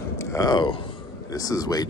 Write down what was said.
Oh, this is way